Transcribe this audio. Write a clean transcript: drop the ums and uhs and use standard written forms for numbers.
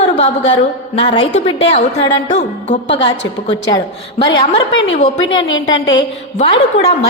బాబు గారు నా రైతు బిడ్డే అవుతాడంటూ గొప్పగా చెప్పుకొచ్చాడు. మరి అమర్పై నీ ఒపీనియన్ ఏంటంటే వాడు కూడా.